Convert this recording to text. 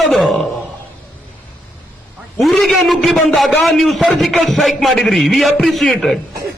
ಅದು. ಊರಿಗೆ ನುಗ್ಗಿ ಬಂದಾಗ ನೀವು ಸರ್ಜಿಕಲ್ ಸ್ಟ್ರೈಕ್ ಮಾಡಿದ್ರಿ, we appreciated.